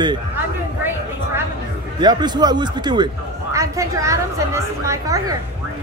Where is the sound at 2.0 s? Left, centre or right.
Centre.